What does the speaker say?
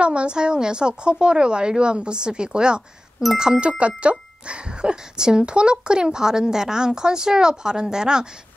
만 사용해서 커버를 완료한 모습이고요. 감쪽 같죠? 지금 톤업 크림 바른 데랑 컨실러 바른 데랑